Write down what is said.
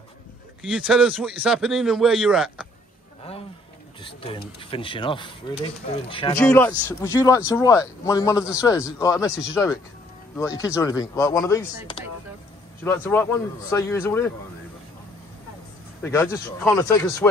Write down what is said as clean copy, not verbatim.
Can you tell us what's happening and where you're at? Just finishing off, really. Doing shadows. Would you like to write one in one of the swears, like a message to Jaywick, like your kids or anything, like one of these? Would you like to write one? Say you is all here. There you go. Just kind of take a swear.